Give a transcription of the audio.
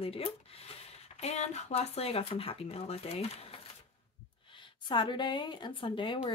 They do. And lastly, I got some Happy Mail that day. Saturday and Sunday were